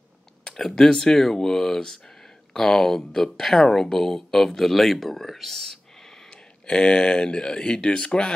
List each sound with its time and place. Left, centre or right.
0.4 s speech: centre